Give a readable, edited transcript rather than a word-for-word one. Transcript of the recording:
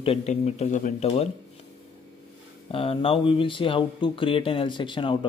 10 meters of interval. Now we will see how to create an L section out of.